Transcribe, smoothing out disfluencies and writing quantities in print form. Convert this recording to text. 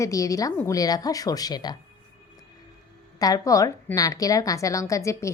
দিয়ে দিলাম গুলে রাখা সর্ষেটা। তারপর নারকেল আর কাঁচা লঙ্কার যে